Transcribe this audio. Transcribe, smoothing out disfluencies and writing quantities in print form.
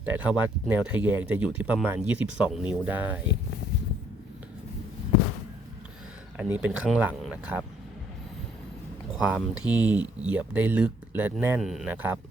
แต่ถ้าวัดแนวทะแยงจะอยู่ที่ประมาณ 22 นิ้วได้ อันนี้เป็นข้างหลังนะครับ ความที่เหยียบได้ลึกและแน่นนะครับ